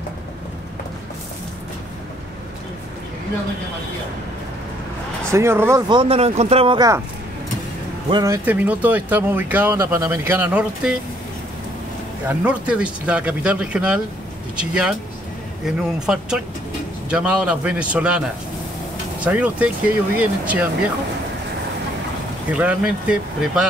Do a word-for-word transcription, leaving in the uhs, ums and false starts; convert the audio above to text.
Señor Rodolfo, ¿dónde nos encontramos acá? Bueno, en este minuto estamos ubicados en la Panamericana Norte, al norte de la capital regional de Chillán, en un food truck llamado Las Venezolanas. ¿Sabían ustedes que ellos viven en Chillán Viejo? Y realmente preparan.